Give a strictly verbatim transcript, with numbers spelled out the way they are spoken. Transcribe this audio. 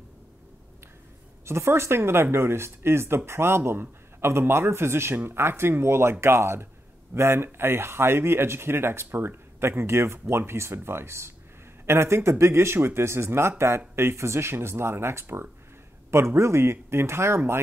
So the first thing that I've noticed is the problem of the modern physician acting more like God than a highly educated expert that can give one piece of advice. And I think the big issue with this is not that a physician is not an expert, but really the entire mindset.